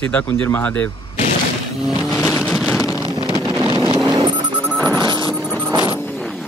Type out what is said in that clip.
सीधा कुंजर महादेव।